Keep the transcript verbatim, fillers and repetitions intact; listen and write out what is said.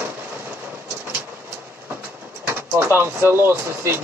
Отам село сусіднє.